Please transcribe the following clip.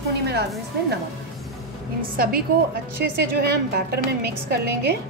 ही मैं डाल रही हूँ इसमें नमक। इन सभी को अच्छे से जो है हम बैटर में मिक्स कर लेंगे।